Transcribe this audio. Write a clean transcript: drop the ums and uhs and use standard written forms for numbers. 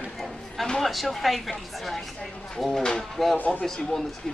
And what's your favourite Easter egg? Oh, well, obviously one that's